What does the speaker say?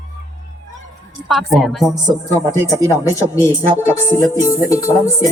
ปรับแสง มอบความสุขเข้ามาให้กับพี่น้องในช่วงนี้ครับ กับศิลปินพระเอกหมอลำเสียง